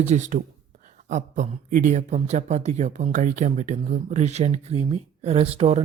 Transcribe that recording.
Stew അപ്പം, ഇടിയപ്പം, ചപ്പാത്തിക്കൊപ്പം കഴിക്കാൻ പറ്റുന്നതും rich and creamy restaurant.